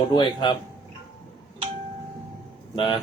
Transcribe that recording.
ด้วยครับ นะ